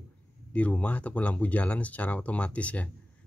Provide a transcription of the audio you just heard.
di rumah ataupun lampu jalan secara otomatis ya.